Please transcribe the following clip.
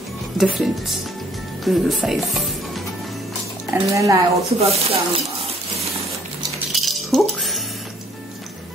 Different. This is the size. And then I also got some hooks.